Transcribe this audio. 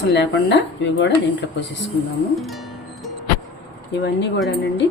లేకుండా ఇవి కూడా దీంట్లో పోసేసుకుందాము. ఇవన్నీ కూడానండి.